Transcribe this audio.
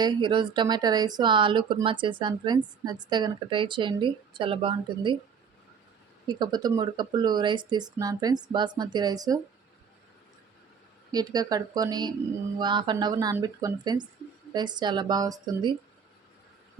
ఈరోజు టమాటా రైస్, ఆలు కుర్మా చేశాను ఫ్రెండ్స్. నచ్చితే కనుక ట్రై చేయండి, చాలా బాగుంటుంది. ఈ కప్పుతో 3 కప్పులు రైస్ తీసుకున్నాను ఫ్రెండ్స్, బాస్మతి రైసు. నీట్గా కడుక్కొని half an hour నానబెట్టుకోండి friends, rice చాలా బాగా వస్తుంది.